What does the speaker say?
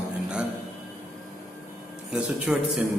என்றால், இந்த சுவிட்ச் வேர்ட்ஸ்.